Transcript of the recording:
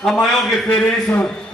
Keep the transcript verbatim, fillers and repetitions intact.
A maior referência.